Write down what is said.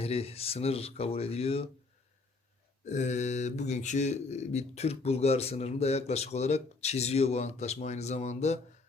Nehri sınır kabul ediliyor. Bugünkü bir Türk-Bulgar sınırını da yaklaşık olarak çiziyor bu antlaşma aynı zamanda.